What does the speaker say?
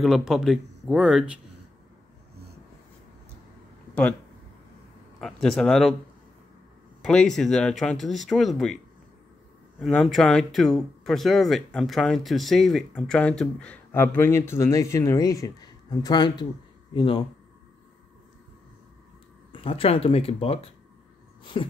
Regular public words, but there's a lot of places that are trying to destroy the breed. And I'm trying to preserve it. I'm trying to save it. I'm trying to bring it to the next generation. I'm trying to, you know, not trying to make a buck.